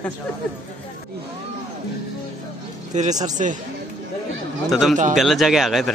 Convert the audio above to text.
तेरे सर से। तो तुम गलत जगह आ गए फिर।